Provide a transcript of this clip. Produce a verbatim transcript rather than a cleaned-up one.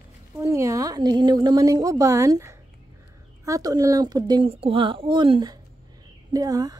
Unya, nahinog naman ning uban. Ato na lang pud ning kuhaon. Di ah.